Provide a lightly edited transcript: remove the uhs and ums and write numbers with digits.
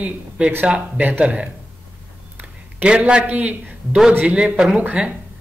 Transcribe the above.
अपेक्षा बेहतर है। केरला की दो झीलें प्रमुख हैं।